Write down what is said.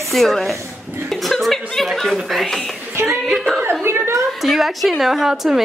Do it. Can I make a wiener dog? Do you actually know how to make